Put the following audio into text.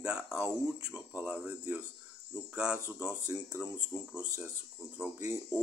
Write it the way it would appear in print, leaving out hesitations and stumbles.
Dá a última palavra é Deus. No caso, nós entramos com um processo contra alguém.